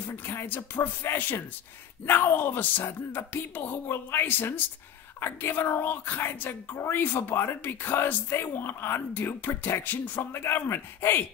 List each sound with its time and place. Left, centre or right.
0.1 s speech: left